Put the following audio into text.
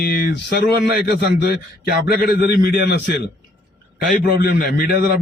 सर्वांना एकच सांगतोय की आपल्याकडे जरी मीडिया नसेल, काही प्रॉब्लेम नाही. मीडिया जर.